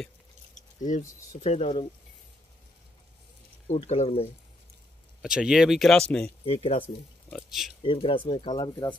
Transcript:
ये सफ़ेद और ऊट कलर में। अच्छा, ये अभी क्रॉस में है? ये क्रॉस में। अच्छा, ये भी क्रॉस में, काला भी क्रॉस।